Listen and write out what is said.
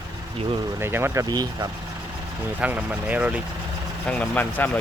อยู่ในจังหวัดกระบี่ครับ มีทั้งน้ำมันไฮดรอลิก ทั้งน้ำมัน